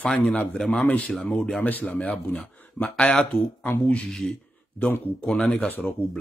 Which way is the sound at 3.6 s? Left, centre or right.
Left.